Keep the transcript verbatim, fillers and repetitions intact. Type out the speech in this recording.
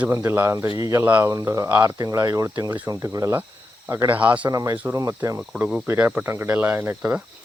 ಬಂದಿಲ್ಲ. ಅಂದರೆ ಈಗೆಲ್ಲ ಒಂದು ಆರು ತಿಂಗಳ, ಏಳು ತಿಂಗಳ ಶುಂಠಿಗಳೆಲ್ಲ ಆ ಕಡೆ ಹಾಸನ, ಮೈಸೂರು ಮತ್ತು ಕೊಡಗು, ಪಿರಿಯಾಪಟ್ಟಣ ಕಡೆ ಎಲ್ಲ ಏನಾಗ್ತದೆ.